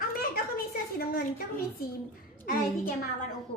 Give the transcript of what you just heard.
อ้าแม่เจ้าก็มีเสื้อสีน้ำเงิน เจ้าก็มีสีอะไรที่แกมาวันโอโก